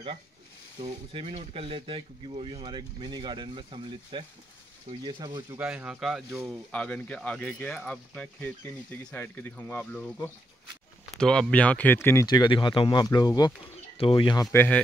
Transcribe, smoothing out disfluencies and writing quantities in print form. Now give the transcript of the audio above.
तो उसे भी नोट कर लेते हैं क्योंकि वो भी हमारे मिनी गार्डन में सम्मिलित है। तो ये सब हो चुका है यहाँ का जो आंगन के आगे के है। अब मैं खेत के नीचे की साइड के दिखाऊंगा आप लोगों को। तो अब यहाँ खेत के नीचे का दिखाता हूँ मैं आप लोगों को। तो यहाँ पे है।